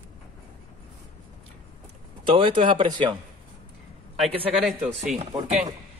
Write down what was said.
Todo esto es a presión. ¿Hay que sacar esto? Sí. ¿Por qué?